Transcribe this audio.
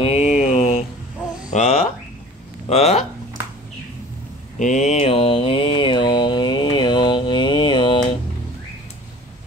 Ngiyong. Ha? Ha? Ngiyong, ngiyong, ngiyong, ngiyong.